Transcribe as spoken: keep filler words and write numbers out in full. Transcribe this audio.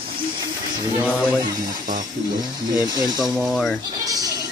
Sabi niyo mga boy. M L pa more.